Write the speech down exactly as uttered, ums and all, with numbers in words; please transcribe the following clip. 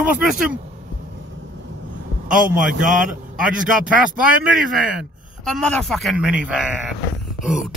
Almost missed him. Oh my god. I just got passed by a minivan. A motherfucking minivan. Oh,